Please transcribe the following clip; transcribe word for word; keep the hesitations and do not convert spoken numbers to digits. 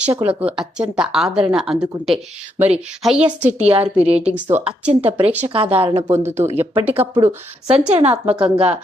ప్రేక్షకులకు అత్యంత ఆదరణ అందుకుంటే, మరి హైయెస్ట్ టీఆర్పీ రేటింగ్స్తో అత్యంత ప్రేక్షకాదరణ పొందుతూ ఎప్పటికప్పుడు సంచలనాత్మకంగా.